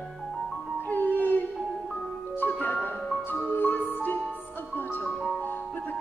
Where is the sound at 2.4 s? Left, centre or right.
Left.